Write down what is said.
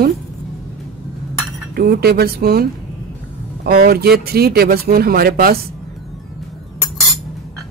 2 tablespoon और ये 3 tablespoon हमारे पास।